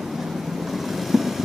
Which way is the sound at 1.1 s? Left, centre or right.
Centre.